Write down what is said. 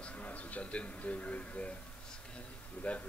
Nights, which I didn't do with every.